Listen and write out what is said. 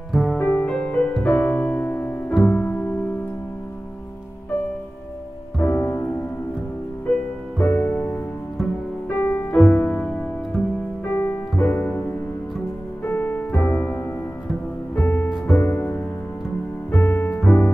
(no speech)